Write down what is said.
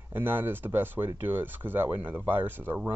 And that is the best way to do it, because that way none of the viruses are